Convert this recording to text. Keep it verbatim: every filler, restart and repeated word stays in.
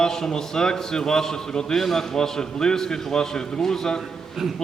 Вашому серці, ваших родинах, ваших близьких, ваших друзях.